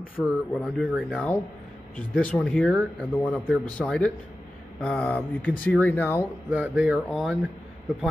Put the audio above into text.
For what I'm doing right now, which is this one here and the one up there beside it. You can see right now that they are on the